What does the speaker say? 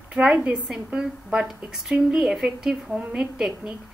Try this simple but extremely effective homemade technique.